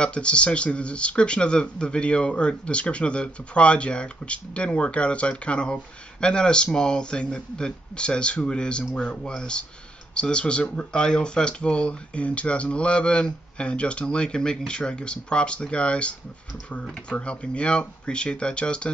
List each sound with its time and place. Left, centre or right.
0.0 s speech: left